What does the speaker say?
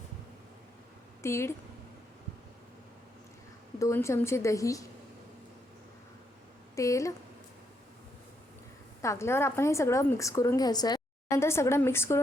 तीळ, 2 चमचे दही, तेल टाकल्यावर आपण हे सगळं मिक्स करून घ्यायचं आहे. नंतर सगळं मिक्स करून.